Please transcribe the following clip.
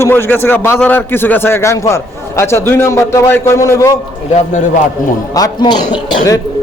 মহিষ গেছে গা বাজার আর কিছু গেছে গা গাংপার। আচ্ছা, 2 নাম্বারটা ভাই কয় মন হইব? এটা আপনার 8 মন। 8 মন। রেট?